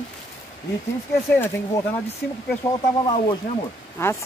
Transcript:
E tem que esquecer, né? Tem que voltar na de cima que o pessoal tava lá hoje, né, amor? Ah,